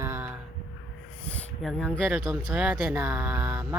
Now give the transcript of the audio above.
영양제를 좀 줘야 되나.